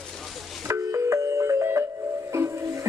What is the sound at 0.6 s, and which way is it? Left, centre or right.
Music, right.